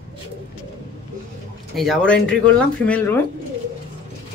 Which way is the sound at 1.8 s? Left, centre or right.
Centre.